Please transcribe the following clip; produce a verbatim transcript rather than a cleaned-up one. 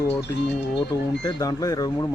Voting vote ఉంటే దాంట్లో ఇరవై మూడు.